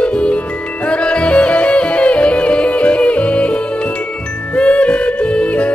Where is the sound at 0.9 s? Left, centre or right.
Left.